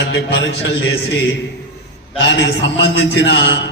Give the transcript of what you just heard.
పరీక్షలు చేసి దానికి సంబంధించిన.